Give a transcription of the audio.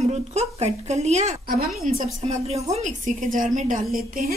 अमरूद को कट कर लिया। अब हम इन सब सामग्रियों को मिक्सी के जार में डाल लेते हैं।